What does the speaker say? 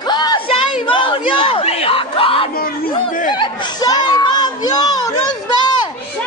Shame on you! Shame on you, Roozbeh!